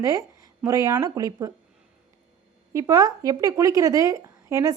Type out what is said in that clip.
முறையான குளிப்பு. இப்போ எப்படி குளிக்கிறது, என்ன?